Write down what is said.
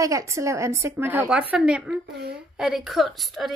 Ikke altid lave ansigt. Man kan jo godt fornemme, at det er kunst, og det